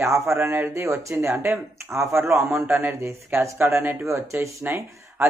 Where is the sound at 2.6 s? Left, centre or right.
Right.